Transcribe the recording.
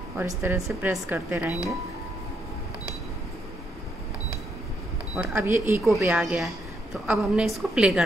और इस तरह से प्रेस करते रहेंगे और अब ये इको पे आ गया है। तो अब हमने इसको प्ले कर।